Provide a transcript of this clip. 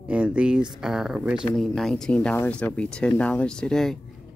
And these are originally $19. They'll be $10 today.